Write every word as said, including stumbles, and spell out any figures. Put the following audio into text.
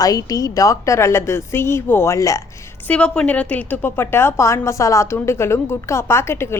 ID, doctor அல்லது CEO அல்ல. சிவப்பு நிறத்தில் துப்பப்பட்ட பான் மசாலா துண்டுகளும் குட்கா பாக்கெட்டுகளும்.